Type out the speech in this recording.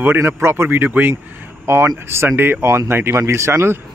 In a proper video going on Sunday on 91 Wheels channel.